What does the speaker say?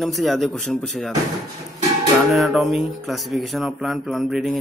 से ज़्यादा क्वेश्चन पूछे जाते हैं। Plant anatomy, classification of plant, plant breeding.